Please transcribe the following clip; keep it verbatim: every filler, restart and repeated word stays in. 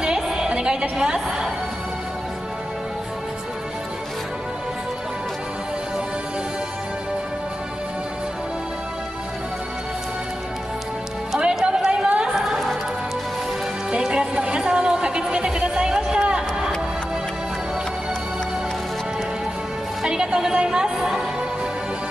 です。お願いいたします。おめでとうございます。ベイクラスの皆様も駆けつけてくださいました。ありがとうございます。